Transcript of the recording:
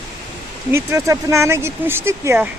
Mitra Tapınağı'na gitmiştik ya.